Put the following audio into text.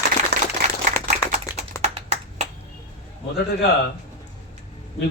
మొదటగా.